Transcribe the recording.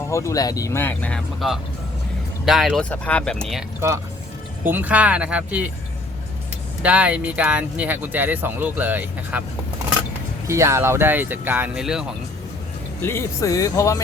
เขาดูแลดีมากนะครับแล้วก็ได้รถสภาพแบบนี้ก็ คุ้มค่านะครับที่ ได้มีการนี่ฮะกุญแจได้ 2 ลูกเลยนะครับ พี่ยาเราได้จัดการในเรื่องของ รีบซื้อเพราะว่าไม่